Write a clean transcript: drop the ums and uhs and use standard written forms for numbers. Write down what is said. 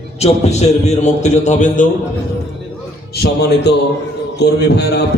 24-এর বীর মুক্তিযোদ্ধাবৃন্দ, সম্মানিত কর্মী ভাইয়েরা।